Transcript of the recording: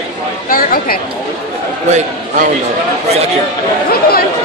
Third, okay. Wait, I don't know. Second. Come on.